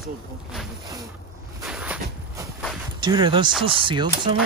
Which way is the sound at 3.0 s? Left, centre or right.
Centre.